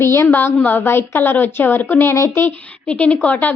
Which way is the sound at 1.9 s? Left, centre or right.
Left.